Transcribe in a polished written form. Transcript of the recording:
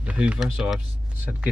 The Hoover, so I've said give.